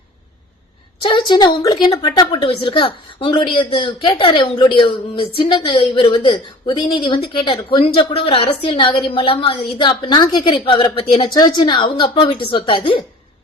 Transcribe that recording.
சர்ச்சுன்னா உங்களுக்கு என்ன பட்டா போட்டு வச்சிருக்கா? உங்களுடைய கேட்டாரே, உங்களுடைய சின்ன இவர் வந்து உதயநிதி வந்து கேட்டாரு, கொஞ்சம் கூட ஒரு அரசியல் நாகரிகம் இல்லாம இது. அப்ப நான் கேட்கிறேன் இப்ப அவரை பத்தி, என்ன சர்ச்சுன்னா அவங்க அப்பா வீட்டு சொத்தாது?